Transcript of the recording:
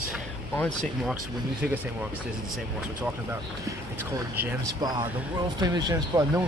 On St. Mark's, when you think of St. Mark's, this is the St. Mark's we're talking about. It's called GemSpa, the world famous GemSpa. No